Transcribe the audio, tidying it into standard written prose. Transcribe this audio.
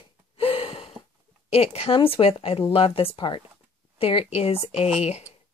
It comes with, I love this part, there is a